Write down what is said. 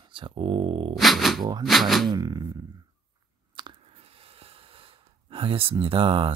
자, 5 그리고 한 타임 하겠습니다.